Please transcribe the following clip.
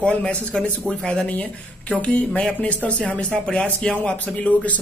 Call message करने से कोई फायदा नहीं है, क्योंकि मैं अपने स्तर से हमेशा प्रयास किया हूं आप सभी लोगों के।